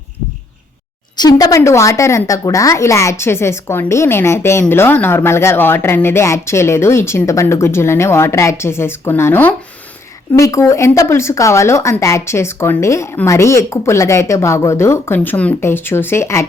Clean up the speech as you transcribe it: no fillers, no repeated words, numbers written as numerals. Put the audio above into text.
చింతపండు వాటర్ అంతా కూడా ఇలా యాడ్ చేసేసుకోండి. నేనైతే ఇందులో నార్మల్గా వాటర్ అనేది యాడ్ చేయలేదు, ఈ చింతపండు గుజ్జులోనే వాటర్ యాడ్ చేసేసుకున్నాను. మీకు ఎంత పులుసు కావాలో అంత యాడ్ చేసుకోండి. మరీ ఎక్కువ పుల్లగా అయితే బాగోదు, కొంచెం టేస్ట్ చూసి యాడ్.